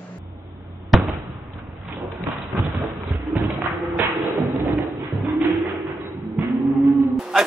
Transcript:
Hi